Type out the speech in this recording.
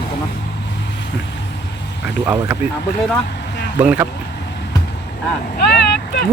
ดูเอาครับ เบิ่งเลยเนาะ เบิ้งนะครับ อ่า